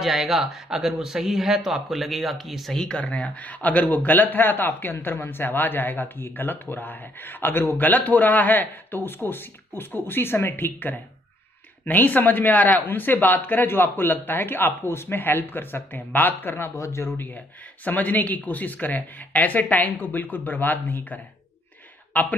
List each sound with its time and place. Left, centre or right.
0.0 s a man's voice: centre
3.0 s a man's voice: left
16.7 s a man's voice: left
17.8 s a man's voice: left